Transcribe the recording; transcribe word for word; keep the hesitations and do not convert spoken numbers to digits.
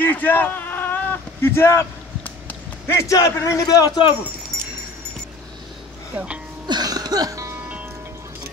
You tap. You tap. He's tapping. Ring the bell. It's over. Go.